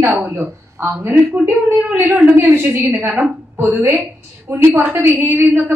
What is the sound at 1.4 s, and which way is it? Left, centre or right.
A woman's voice, right.